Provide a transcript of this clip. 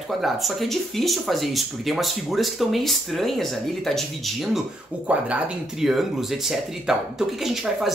Quadrado. Só que é difícil fazer isso, porque tem umas figuras que estão meio estranhas ali, ele está dividindo o quadrado em triângulos, etc e tal. Então o que que a gente vai fazer?